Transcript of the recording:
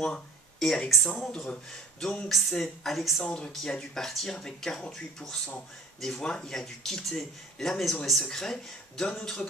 Et Alexandre. Donc c'est Alexandre qui a dû partir avec 48% des voix. Il a dû quitter la Maison des Secrets. D'un autre